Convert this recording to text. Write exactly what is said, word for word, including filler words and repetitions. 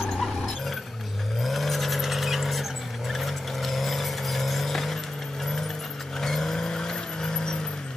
(no speech)